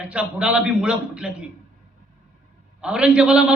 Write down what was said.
त्याच्या बुडाला बी मुळं फुटल्या की औरंगजेबाला.